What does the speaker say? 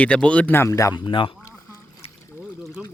แต่บ่อึดน้ำดำเนาะ โอ้ย อุดมสม